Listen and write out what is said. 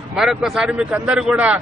మరొకసారి మీకు అందరూ కూడా.